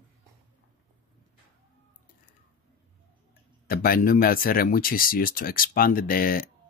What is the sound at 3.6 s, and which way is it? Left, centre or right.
Speech, left.